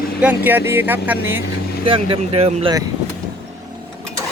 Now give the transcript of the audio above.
เครื่องเกียร์ดีครับคันนี้ เครื่องเดิมๆเลย